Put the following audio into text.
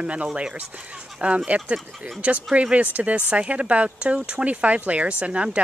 Layers. Just previous to this, I had about 25 layers, and I'm down.